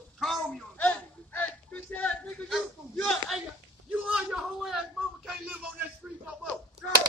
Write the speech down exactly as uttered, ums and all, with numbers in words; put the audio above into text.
Call me on the Hey, phone. hey, bitch ass nigga, you, you, hey, you or your whole ass mama can't live on that street no more. Call.